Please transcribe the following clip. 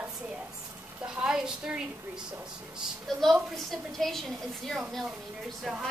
Celsius. The high is 30 degrees Celsius. The low precipitation is 0 millimeters. The high